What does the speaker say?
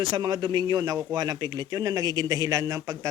Sa mga duming yun, nakukuha ng piglet yun na nagiging dahilan ng pagta